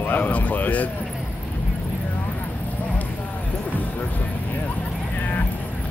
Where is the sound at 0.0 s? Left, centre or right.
Left.